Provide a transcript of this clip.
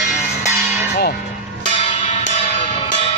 好。